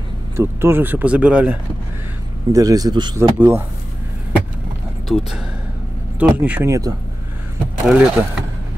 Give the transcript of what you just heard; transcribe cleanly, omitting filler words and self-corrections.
Тут тоже все позабирали. Даже если тут что-то было. Тут тоже ничего нету. Ролета.